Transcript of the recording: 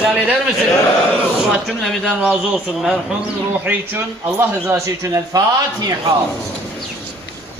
Helal eder misin? Allah cümlemizden razı olsun. Merhumun ruhu için, Allah rızası için El Fatiha.